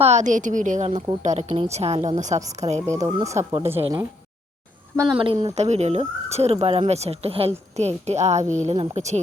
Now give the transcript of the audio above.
ആദ്യമായിട്ട് വീഡിയോ കാണുന്ന കൂട്ടുകാരൊക്കെ ചാനലൊന്ന് സബ്സ്ക്രൈബ് ചെയ്ത് ഒന്ന് സപ്പോർട്ട് ചെയ്യണേ. അപ്പം നമ്മുടെ ഇന്നത്തെ വീഡിയോയിൽ ചെറുപഴം വെച്ചിട്ട് ഹെൽത്തി ആയിട്ട് ആവിയിൽ നമുക്ക്.